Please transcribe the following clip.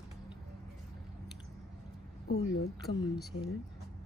Ulod, Kamunsil.